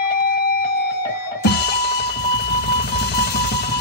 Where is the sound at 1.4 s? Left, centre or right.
Left.